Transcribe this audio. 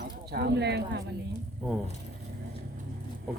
ลมแรงค่ะวันนี้ โอ้ โอ